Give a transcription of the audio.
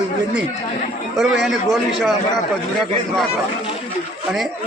નહીં, બરોબર? એને ગોલ વિશાળામાં રાખવા રાખવા રાખવા અને.